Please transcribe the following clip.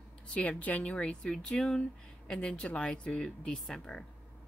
So you have January through June and then July through December.